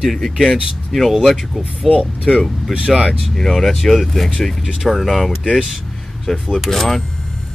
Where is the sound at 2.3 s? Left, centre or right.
Left.